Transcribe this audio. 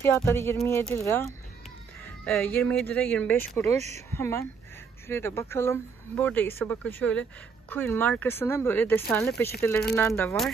Fiyatları 27 lira. 27 lira 25 kuruş. Hemen şuraya da bakalım. Burada ise bakın şöyle Queen markasının böyle desenli peçetelerinden de var.